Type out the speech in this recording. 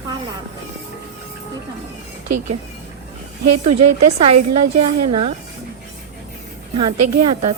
हा लॅब. ठीक आहे. हे तुझ्या इथे साईडला जे आहे ना, हां, ते घे हातात.